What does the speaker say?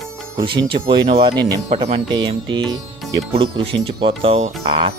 కృషించిపోయిన వారిని నింపటం అంటే ఏమిటి? ఎప్పుడు కృషించిపోతావు?